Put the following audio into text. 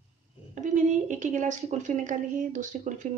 अभी मैंने एक ही गिलास की कुल्फ़ी निकाली है, दूसरी कुल्फ़ी।